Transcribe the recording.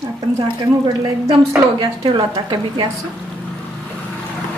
आपण झाकण उघडलं, एकदम स्लो गॅस ठेवला होता, कमी गॅस.